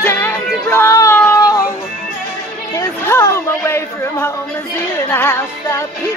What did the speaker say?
Time to roll. His home away from home is in a house that people.